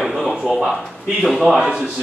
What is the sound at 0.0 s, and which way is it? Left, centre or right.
Speech, centre.